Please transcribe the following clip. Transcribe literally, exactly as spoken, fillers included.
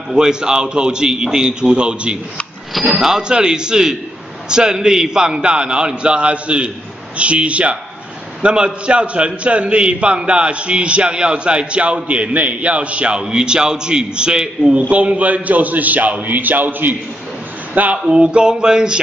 不会是凹透镜，一定是凸透镜。然后这里是正立放大，然后你知道它是虚像。那么要成正立放大虚像，要在焦点内，要小于焦距，所以五公分就是小于焦距。那五公分小。